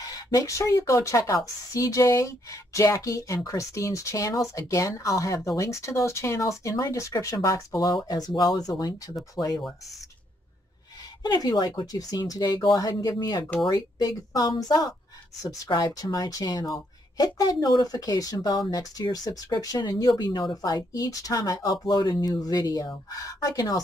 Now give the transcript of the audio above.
Make sure you go check out CJ, Jackie, and Christine's channels. Again, I'll have the links to those channels in my description box below, as well as a link to the playlist. And if you like what you've seen today, go ahead and give me a great big thumbs up. Subscribe to my channel. Hit that notification bell next to your subscription and you'll be notified each time I upload a new video. I can also